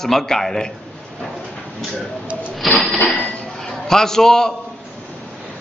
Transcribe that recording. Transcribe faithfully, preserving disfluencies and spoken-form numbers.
怎么改呢？他说。